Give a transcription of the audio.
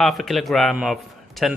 Half a kilogram of tender.